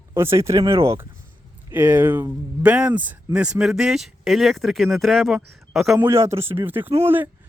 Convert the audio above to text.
Оцей тримерок. Бенз не смердить, електрики не треба, акумулятор собі втикнули.